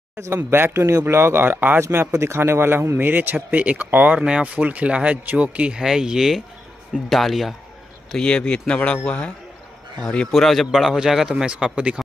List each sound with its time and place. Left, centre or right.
0.7 s speech: right
1.8 s a man's voice: right
3.0 s speech: right
5.6 s a man's voice: centre
8.1 s a man's voice: centre
9.9 s a man's voice: centre